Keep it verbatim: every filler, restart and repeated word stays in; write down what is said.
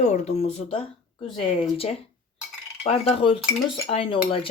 Yoğurdumuzu da güzelce, bardak ölçümüz aynı olacak.